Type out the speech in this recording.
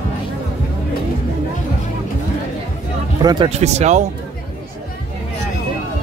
Planta artificial.